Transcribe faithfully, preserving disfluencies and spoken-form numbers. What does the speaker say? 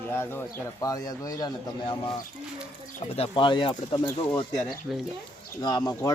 આ જો અત્યારે પાળિયા જોઈ રહ્યા ને તમે, આમાં આ બધા પાળિયા આપણે તમે જોવો અત્યારે. જો આમાં ઘોડા.